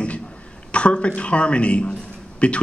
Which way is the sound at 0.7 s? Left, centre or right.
Left.